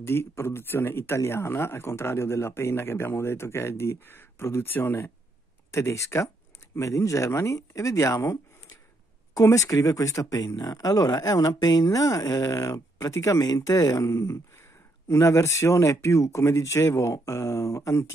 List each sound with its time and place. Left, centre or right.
0.0 s speech: left
5.7 s speech: left
9.3 s speech: left
13.1 s speech: left
13.4 s speech: left